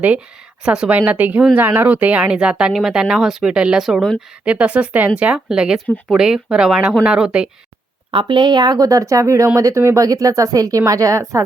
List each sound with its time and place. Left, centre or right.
0.6 s speech: centre
4.4 s speech: centre
8.4 s speech: right